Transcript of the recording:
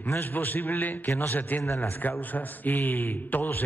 No es posible que no se atiendan las causas y todo se